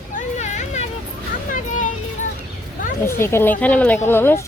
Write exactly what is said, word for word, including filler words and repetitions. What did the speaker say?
তো সেখানে এখানে মানে কোনো অনুষ্ঠান।